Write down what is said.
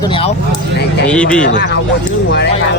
นี่อีบีนี่